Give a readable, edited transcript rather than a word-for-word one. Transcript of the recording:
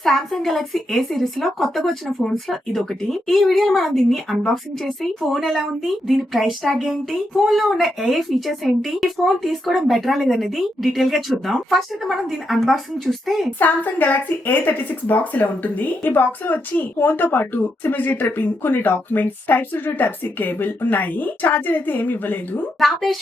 Samsung Galaxy ఏ series లో కొత్తగా వచ్చిన ఫోన్స్ లో ఇదొకటి. ఈ వీడియోలో మనం దీన్ని అన్బాక్సింగ్ చేసి ఫోన్ ఎలా ఉంది, దీని ప్రైస్ ట్యాగ్ ఏంటి, ఫోన్ లో ఉన్న ఏ ఏ ఫీచర్స్ ఏంటి, ఈ ఫోన్ తీసుకోవడం బెటరా లేదనేది డీటెయిల్ గా చూద్దాం. ఫస్ట్ అయితే మనం దీని అన్బాక్సింగ్ చూస్తే సామ్సంగ్ గెలాక్సీ A36 box ఇలా ఉంటుంది. ఈ బాక్స్ లో వచ్చి ఫోన్ తో పాటు SIM ejector pin, కొన్ని documents, Type C to Type C cable ఉన్నాయి. చార్జర్ అయితే ఏమి ఇవ్వలేదు. నా పేరు.